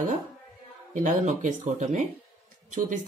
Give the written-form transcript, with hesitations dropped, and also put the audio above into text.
ఇలాగ నొక్కేసుకోవటమే. చూపిస్తాను.